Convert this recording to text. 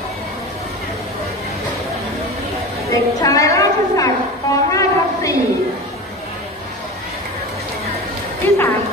เด็กชายราชศักดิ์ป.5/4 ที่3